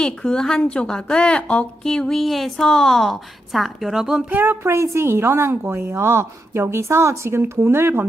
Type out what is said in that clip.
그 한 조각을 얻기 위해서. 자, 여러분, paraphrasing 일어난 거예요. 여기서 지금 돈을 번